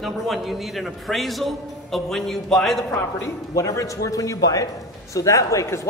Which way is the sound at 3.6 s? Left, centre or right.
Left.